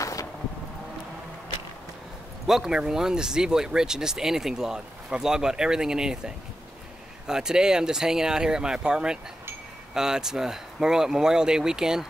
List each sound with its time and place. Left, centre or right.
0.0 s vehicle: left
2.4 s speech: centre